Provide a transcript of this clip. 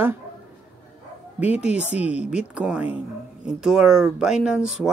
BTC, Bitcoin, into our Binance.